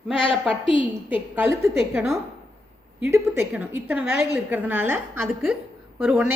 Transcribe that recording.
மேலே பட்டி கழுத்து தைக்கணும், இடுப்பு தைக்கணும். இத்தனை வேலைகள் இருக்கிறதுனால அதுக்கு ஒரு 1.25.